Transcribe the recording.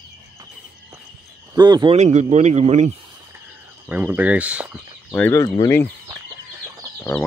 Good morning, good morning, good morning. May punta guys. Mga idol, good morning. Para.